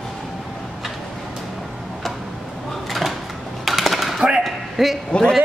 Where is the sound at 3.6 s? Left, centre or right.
Centre.